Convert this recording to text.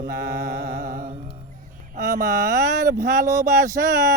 না। আমার ভালোবাসা।